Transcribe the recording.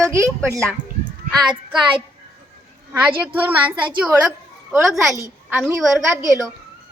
उपयोगी पडला. आज एक थोर माणसाची ओळख झाली. आम्ही वर्गात गेलो.